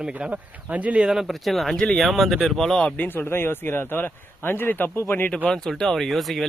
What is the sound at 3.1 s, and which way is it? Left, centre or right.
Speech, left.